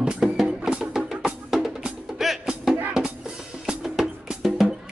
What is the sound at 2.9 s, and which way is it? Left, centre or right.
Music, centre.